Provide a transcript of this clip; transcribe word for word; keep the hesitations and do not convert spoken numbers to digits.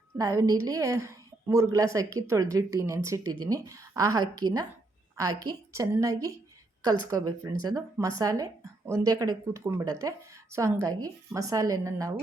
ನಾವಿಲ್ಲಿ ಮೂರು ಗ್ಲಾಸ್ ಅಕ್ಕಿ ತೊಳೆದಿಟ್ಟು ನೆನೆಸಿಟ್ಟಿದ್ದೀನಿ. ಆ ಅಕ್ಕಿನ ಹಾಕಿ ಚೆನ್ನಾಗಿ ಕಲಿಸ್ಕೋಬೇಕು ಫ್ರೆಂಡ್ಸ್. ಅದು ಮಸಾಲೆ ಒಂದೇ ಕಡೆ ಕೂತ್ಕೊಂಡ್ಬಿಡತ್ತೆ. ಸೊ ಹಂಗಾಗಿ ಮಸಾಲೆನ ನಾವು.